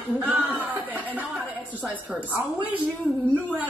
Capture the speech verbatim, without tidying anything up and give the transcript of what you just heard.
Oh, okay. And know how to exercise curse. I wish you knew how.